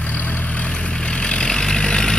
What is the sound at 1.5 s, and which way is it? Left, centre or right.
Vehicle, left.